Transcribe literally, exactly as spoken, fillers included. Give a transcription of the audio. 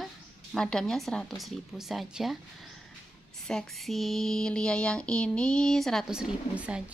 Madamnya seratus ribu saja. Seksi Lia yang ini seratus ribu saja.